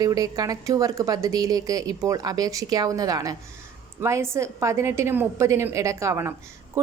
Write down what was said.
Connect to work പദ്ധതിയിലേക്ക് ഇപ്പോൾ അപേക്ഷിക്കാവുന്നതാണ്. വയസ്സ് 18-നും 30-നും ഇടക്കാവണം.